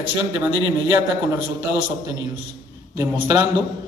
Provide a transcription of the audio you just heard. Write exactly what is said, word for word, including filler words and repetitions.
Acción de manera inmediata con los resultados obtenidos, demostrando.